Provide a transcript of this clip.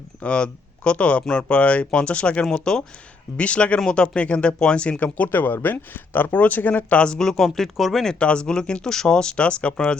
কত আপনার প্রায় 50 লাখের মতো, 20 লাখের মতো আপনি এখান থেকে পয়েন্টস ইনকাম করতে পারবেন। তারপর হচ্ছে এখানে টাস্কগুলো কমপ্লিট করবেন। এই টাস্কগুলো কিন্তু সহজ টাস্ক, আপনারা।